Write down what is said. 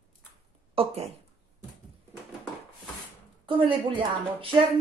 Ok, come le puliamo? Ci